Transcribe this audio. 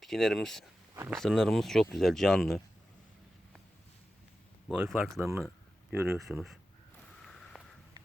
Bitkilerimiz, mısırlarımız çok güzel, canlı. Boy farklarını görüyorsunuz.